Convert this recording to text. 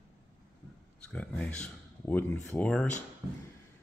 It's got nice wooden floors.